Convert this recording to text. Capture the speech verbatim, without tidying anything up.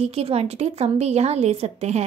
घी की क्वांटिटी कम भी यहाँ ले सकते हैं।